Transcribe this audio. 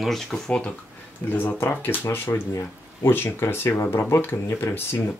Немножечко фоток для затравки с нашего дня. Очень красивая обработка, мне прям сильно.